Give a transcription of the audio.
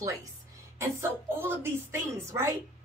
Place. And so all of these things, right?